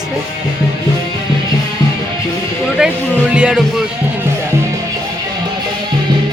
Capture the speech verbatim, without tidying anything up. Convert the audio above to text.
পুরোটাই পুরুলিয়ার ওপর থিমটা।